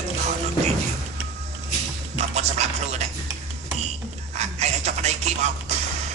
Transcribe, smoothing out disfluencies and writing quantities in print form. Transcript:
ថតនៅទីនេះប្រពន្ធសម្រាប់ខ្លួនដែរហើយចុះប្តីគេមក។